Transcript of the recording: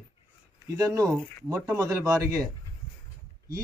ಇದನ್ನು ಮೊಟ್ಟ ಮೊದಲ ಬಾರಿಗೆ. ಈ.